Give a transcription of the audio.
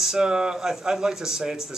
I'd like to say it's the